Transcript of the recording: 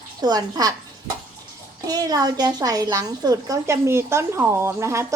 ส่วนผัก ที่เราจะใส่หลังสุดก็จะมีต้นหอมนะคะ